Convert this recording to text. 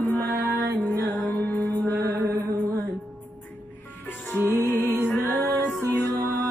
My number one. Jesus, you're.